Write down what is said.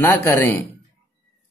ना करें।